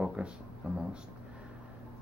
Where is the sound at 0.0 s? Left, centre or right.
Centre.